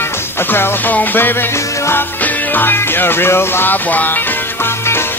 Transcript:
A telephone baby, you're a real live wire.